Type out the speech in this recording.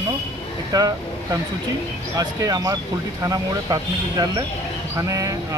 একটা কর্মসূচি আজকে আমার কুলটি থানা মোড়ে প্রাথমিক বিদ্যালয় ওখানে।